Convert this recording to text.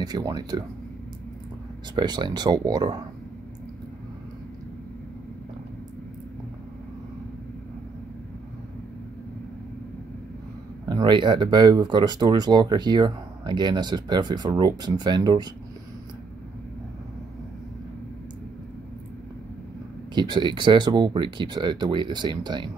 if you wanted to, especially in salt water. And right at the bow we've got a storage locker here. Again, this is perfect for ropes and fenders. Keeps it accessible, but it keeps it out the way at the same time.